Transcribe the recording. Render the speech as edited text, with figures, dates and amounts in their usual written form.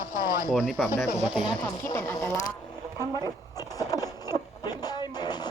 โทนนี่ปรับได้ปกตินะครับ ที่เป็นอัตลักษณ์ทั้งวัฒ